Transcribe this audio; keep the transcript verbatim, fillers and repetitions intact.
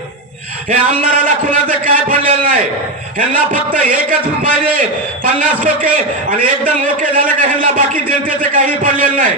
हे आमदाराला कुणाचं काय पडलेलं नाही. ह्यांना फक्त एकच पाहिजे, पन्नास टक्के आणि एकदम ओके झालं का ह्यांना बाकी जनतेचं काही पडलेलं नाही.